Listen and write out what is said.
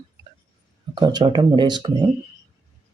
ఒక చోట ముడేసుకుని.